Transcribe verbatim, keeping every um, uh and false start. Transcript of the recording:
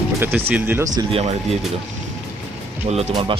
ওটাতে সিল দিল, সিল দিয়ে আমার দিয়ে দিল, বললো তোমার বাসা।